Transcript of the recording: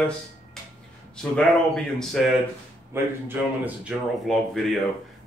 So that all being said, ladies and gentlemen, it's a general vlog video.